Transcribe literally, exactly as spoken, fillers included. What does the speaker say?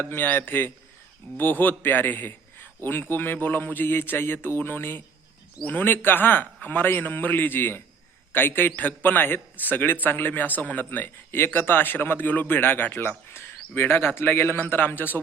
आदमी आए थे, बहुत प्यारे है। उनको मैं बोला, मुझे ये चाहिए, तो उन्होंने उन्होंने कहा, हमारा ये नंबर लीजिए। काही काही ठग पण आहेत, सगळेच चांगले मी असं म्हणत नाही. एक आता आश्रमात गेलो, बेडा घातला. बेडा घातला गेल्यानंतर आमच्यासोबत.